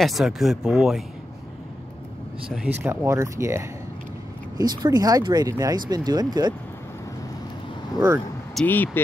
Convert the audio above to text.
That's a good boy. So he's got water. Yeah. He's pretty hydrated now. He's been doing good. We're deep